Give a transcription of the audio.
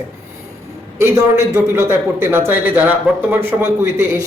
এই ধরনের জটিলতায় পড়তে না চাইলে যারা বর্তমান সময় কুয়েতে।